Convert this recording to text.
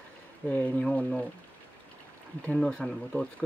日本の天皇さんの元を作